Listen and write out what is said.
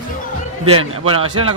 Bien, bueno, ayer en la